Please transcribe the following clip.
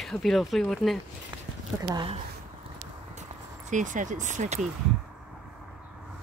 It would be lovely, wouldn't it? Look at that. See, I said it's slippy.